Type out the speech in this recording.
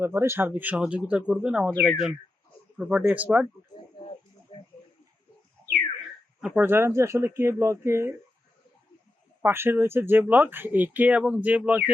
ব্যাপারে সার্বিক সহযোগিতা করবেন আমাদের একজন প্রপার্টি এক্সপার্ট। আপনারা জানেন যে আসলে কে ব্লকে পাশে রয়েছে জে ব্লক, এই কে এবং জে ব্লকে।